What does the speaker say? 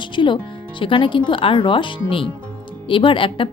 ছিল সেখানে কিন্তু আর রস নেই। এবার একটা